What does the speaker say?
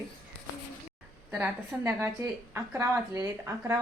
तर आता संध्याकाळचे 11 वाजलेले आहेत. 11.